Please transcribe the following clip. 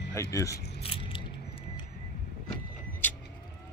Hate this.